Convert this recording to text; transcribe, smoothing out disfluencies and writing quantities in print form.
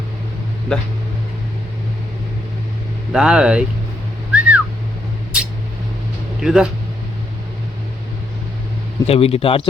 దా దా ఇటుదా. ఇంకా వీటి టార్చర్.